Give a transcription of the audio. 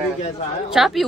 Cha piu.